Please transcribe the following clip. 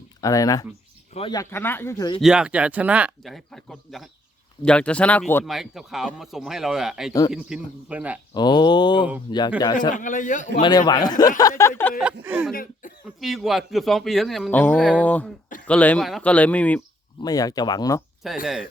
อะไรนะ ขออยากชนะเฉย อยากจะชนะ อยากให้ผ่านกฎอยากให้ อยากจะชนะกฎ มีจดหมายขาวๆมาส่งมาให้เราอ่ะไอ้พินเพื่อนอ่ะ โอ้อยากจะชนะ หวังอะไรเยอะ ไม่ได้หวัง มันปีกว่าเกือบ2 ปีแล้วเนี่ยมันยังไม่ได้ โอ้ก็เลยไม่มีไม่อยากจะหวังเนาะ ใช่ใช่